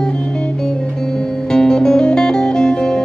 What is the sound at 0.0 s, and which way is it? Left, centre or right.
Music, centre.